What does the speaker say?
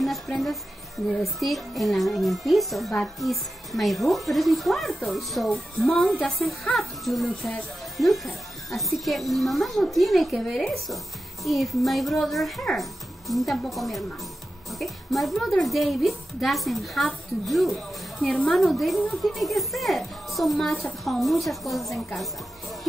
Unas prendas de vestir en el piso. But it's my room, pero es mi cuarto. So mom doesn't have to look at. Así que mi mamá no tiene que ver eso. If my brother her, ni tampoco mi hermano. Okay? My brother David doesn't have to do. Mi hermano David no tiene que hacer so much at home, muchas cosas en casa.